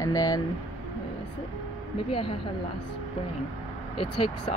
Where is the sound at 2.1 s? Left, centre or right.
Centre.